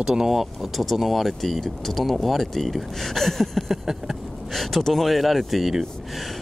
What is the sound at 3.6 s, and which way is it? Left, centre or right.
Speech, centre.